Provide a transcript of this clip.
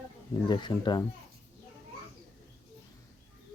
ইঞ্জেকশনটা।